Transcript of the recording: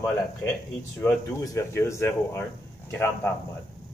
Mol après et tu as 12,01 grammes par mol.